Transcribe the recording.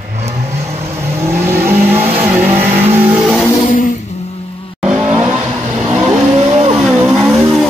(no speech)